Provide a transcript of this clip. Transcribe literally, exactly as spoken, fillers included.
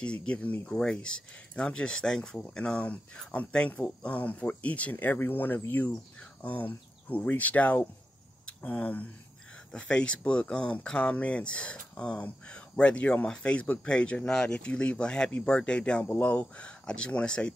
She's giving me grace, and I'm just thankful. And um, I'm thankful um, for each and every one of you um, who reached out, um, the Facebook um, comments, um, whether you're on my Facebook page or not. If you leave a happy birthday down below, I just wanna say